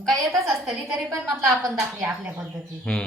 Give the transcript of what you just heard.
काय येतच असतली तरी पण म्हटलं आपण दाखवूया आपल्या पद्धतीत.